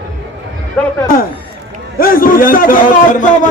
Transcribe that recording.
इस उत्सव।